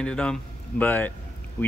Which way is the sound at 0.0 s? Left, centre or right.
Centre.